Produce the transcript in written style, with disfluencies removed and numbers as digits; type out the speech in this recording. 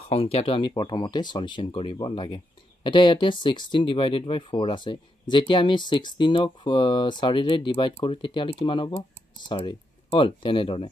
সংখ্যাটো আমি প্ৰথমতে চলিউশ্যন কৰিব লাগে। এতিয়া ইয়াতে 16 ডিভাইডেড বাই 4 আছে। যেতিয়া আমি 16ক 4ৰে ডিভাইড কৰোঁ, তেতিয়াহ'লে কিমান হ'ব? 4 হ'ল। তেনেধৰণে।